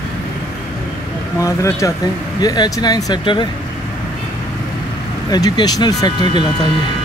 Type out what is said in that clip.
माजरत चाहते हैं, ये H9 sector है, एजुकेशनल सेक्टर कहलाता है ये।